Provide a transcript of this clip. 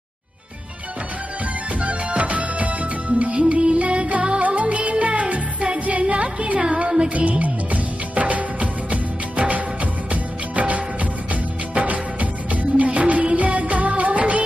मेहंदी लगाऊंगी मैं सजना के नाम की। मेहंदी लगाऊंगी।